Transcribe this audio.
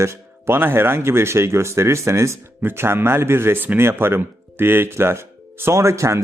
Bana herhangi bir şey gösterirseniz mükemmel bir resmini yaparım diye ekler. Sonra kendisi